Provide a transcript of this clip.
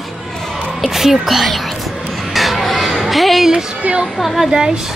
Ik viel keihard. Hele speelparadijs.